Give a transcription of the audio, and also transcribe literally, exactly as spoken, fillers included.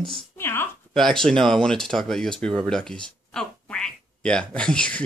Meow. Actually, no, I wanted to talk about U S B rubber duckies. Oh, quack. Yeah.